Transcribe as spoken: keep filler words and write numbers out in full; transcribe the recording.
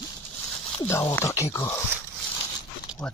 Dało takiego.